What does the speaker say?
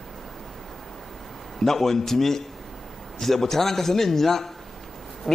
Na wɔntumi sɛ botaeɛ no ankasa na nnyina.